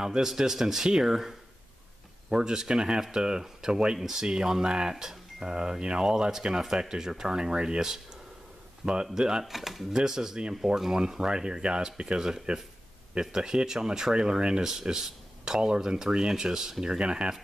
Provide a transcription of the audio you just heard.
Now this distance here, we're just going to have to wait and see on that. You know, all that's going to affect is your turning radius. But this is the important one right here, guys, because if the hitch on the trailer end is taller than 3 inches, you're going to have